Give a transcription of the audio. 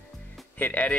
Hit edit.